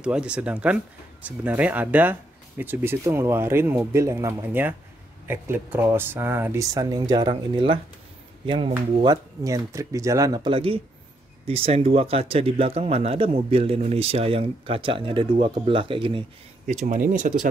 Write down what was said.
Itu aja. Sedangkan sebenarnya ada Mitsubishi itu ngeluarin mobil yang namanya Eclipse Cross. Nah, desain yang jarang inilah yang membuat nyentrik di jalan. Apalagi desain dua kaca di belakang, mana ada mobil di Indonesia yang kacanya ada dua kebelah kayak gini. Ya cuman ini satu-satunya.